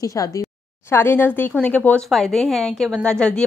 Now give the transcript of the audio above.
की शादी। शादी नज़दीक होने के बहुत फ़ायदे हैं कि बंदा जल्दी।